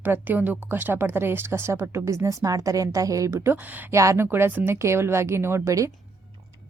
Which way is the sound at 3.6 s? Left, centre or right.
Right.